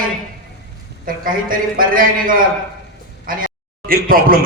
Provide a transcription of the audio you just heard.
तर काहीतरी पर्याय निघाल आणि एक प्रॉब्लेम.